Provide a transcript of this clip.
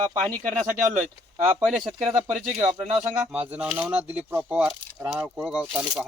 पाहणी करण्यासाठी आलो आहेत. पहिले शेतकऱ्याचा परिचय घेऊ. आपलं नाव सांगा. माझं नाव नवनाथ दिलीपराव पवार, राहणार कोळगाव, तालुका.